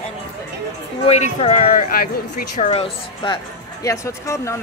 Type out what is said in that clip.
Waiting for our gluten-free churros, but yeah, so it's called No.